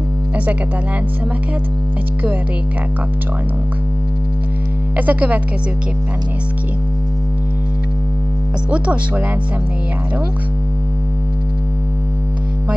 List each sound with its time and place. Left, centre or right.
4.9 s speech: right
8.6 s speech: right